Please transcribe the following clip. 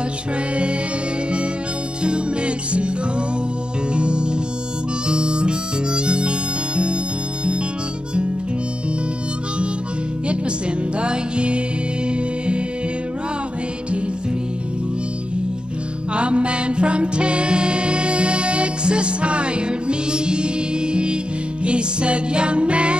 Trail to Mexico. It was in the year of 83. A man from Texas hired me. He said, "Young man."